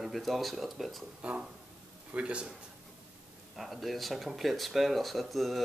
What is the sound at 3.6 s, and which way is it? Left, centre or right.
Speech, centre.